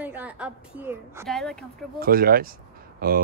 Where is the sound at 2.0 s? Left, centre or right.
Right.